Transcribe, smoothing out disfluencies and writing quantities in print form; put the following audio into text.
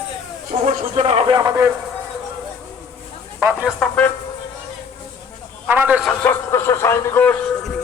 শুভ সূচনা হবে আমাদের বাতি স্তম্ভের। আমাদের সংসদ সদস্য সায়নী ঘোষ।